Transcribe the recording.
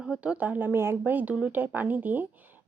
হতো তাহলে আমি একবারই 2 লিটার পানি দিয়ে।